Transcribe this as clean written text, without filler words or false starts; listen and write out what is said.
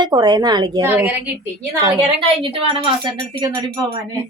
കൊറേ നാളികേരം. നാളികേരം കിട്ടി. ഇനി നാളികേരം കഴിഞ്ഞിട്ട് വേണം വാസന്റെ അടുത്തേക്ക് ഒന്നുകൂടി പോവാന്.